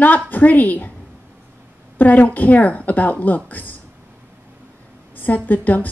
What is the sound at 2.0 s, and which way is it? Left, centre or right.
A woman's voice, left.